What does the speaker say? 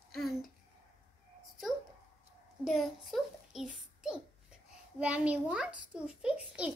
And the soup is thick. Rammy wants to fix it.